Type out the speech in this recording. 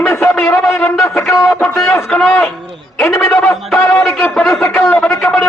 నిమిషం 22 సెకండ్ల పూర్తి చేసుకున్నాయి. 8వ స్థానానికి 10 సెకండ్లు వెనుకబడి.